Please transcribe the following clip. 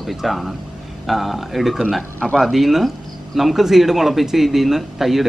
മുളപ്പിച്ചാണ് എടുക്കുന്നത്. അപ്പോൾ അതിൽ നിന്ന് നമുക്ക് സീഡ് മുളപ്പിച്ച് ഇതിൽ നിന്ന് തൈ.